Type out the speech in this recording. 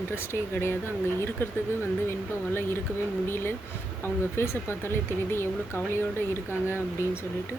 இன்ட்ரெஸ்டே கிடையாது. அங்கே இருக்கிறதுக்கு வந்து வெண்பாவால் இருக்கவே முடியல. அவங்க ஃபேஸை பார்த்தாலே தெரியுது எவ்வளோ கவலையோடு இருக்காங்க அப்படின்னு சொல்லிட்டு.